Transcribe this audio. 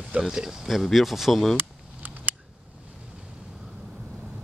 We have a beautiful full moon.